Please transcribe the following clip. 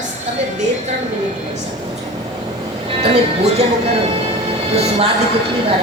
તમે 2-3 મિનિટ લઈ શકો છો. તમે ભોજન કરો તો સ્વાદ કેટલી વાર?